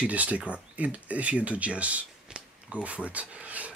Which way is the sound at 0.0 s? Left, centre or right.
Right.